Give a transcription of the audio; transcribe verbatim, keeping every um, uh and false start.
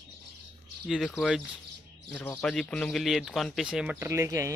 ये देखो गाइस, मेरे पापा जी पूनम के लिए दुकान पे से मटर लेके आए हैं।